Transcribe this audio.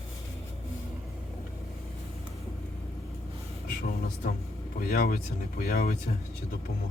Що у нас там появиться, не появиться, чи допомогти.